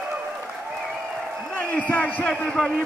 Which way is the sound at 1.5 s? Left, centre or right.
Left.